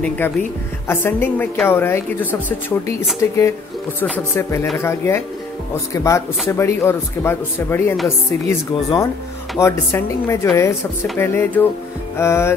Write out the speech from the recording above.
का भी। असेंडिंग में क्या हो रहा है कि जो सबसे छोटी स्टिक है उसको सबसे पहले रखा गया है, उसके बाद उससे बड़ी और उसके बाद उससे बड़ी, and the series goes on। और डिसेंडिंग में जो है सबसे पहले जो